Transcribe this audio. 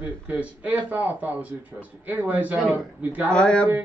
Because AFL I thought was interesting. Anyways, we got I have.